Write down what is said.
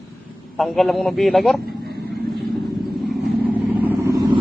Tanggal lang mo ng bila, gar.